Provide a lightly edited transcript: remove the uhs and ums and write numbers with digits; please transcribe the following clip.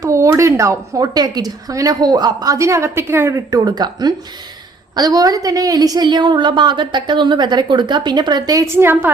പോട് ഉണ്ടാവും, ഓട്ടയാക്കിയിട്ട് അങ്ങനെ അതിനകത്തേക്ക് അങ്ങോട്ട് ഇട്ട് കൊടുക്കുക. അതുപോലെ തന്നെ എലിശല്യങ്ങളുള്ള ഭാഗത്തൊക്കെ അതൊന്ന് വെതറി കൊടുക്കുക. പിന്നെ പ്രത്യേകിച്ച് ഞാൻ